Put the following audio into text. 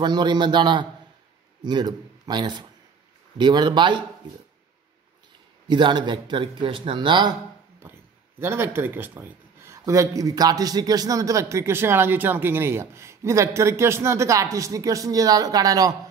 1 എന്ന് പറയുമ്പോൾ എന്താണ്? ഇങ്ങനെ ഇടും, -1 ഡിവൈഡഡ് ബൈ ഇത്. ഇതാണ് വെക്റ്റർ ഇക്വേഷൻ എന്ന് പറയുന്നത്. ഇതാണ് വെക്റ്റർ ഇക്വേഷൻ എന്ന് പറയുന്നത്. അപ്പോൾ കാർട്ടീഷ്യൻ ഇക്വേഷൻ എന്നിട്ട് വെക്റ്റർ ഇക്വേഷൻ കാണാൻ ചോദിച്ചാൽ നമുക്ക് ഇങ്ങനെ ചെയ്യാം. ഇനി വെക്റ്റർ ഇക്വേഷൻ എന്നിട്ട് കാർട്ടീഷ്യൻ ഇക്വേഷൻ ചെയ്താൽ കാണാനോ?